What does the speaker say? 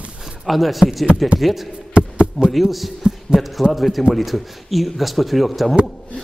Она все эти 5 лет молилась, не откладывая этой молитвы. И Господь привел к тому,